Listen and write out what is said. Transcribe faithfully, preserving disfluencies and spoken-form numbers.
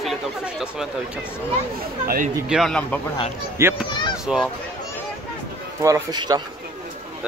Vi är de första som väntar vid kassan. Ja, det är grön lampa på den här. Japp, så får vara de första.